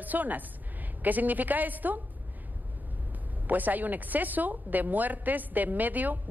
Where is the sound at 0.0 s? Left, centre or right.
Right.